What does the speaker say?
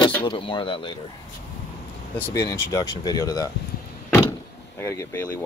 Just a little bit more of that later. This will be an introduction video to that. I gotta get Bailey.